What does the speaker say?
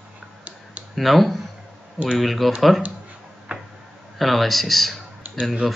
Now we will go for analysis, then go.